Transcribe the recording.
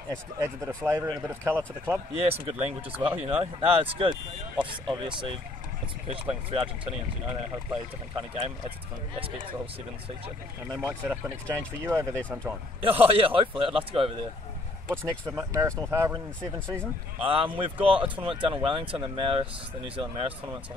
Adds a bit of flavour and a bit of colour to the club. Yeah, some good language as well, you know. No, it's good. Obviously, it's good playing three Argentinians, you know, they know how to play a different kind of game, adds a different aspect to the whole sevens feature. And they might set up an exchange for you over there sometime. Yeah, oh, yeah, hopefully. I'd love to go over there. What's next for Marist North Harbour in the sevens season? We've got a tournament down in Wellington, the New Zealand Marist tournament, so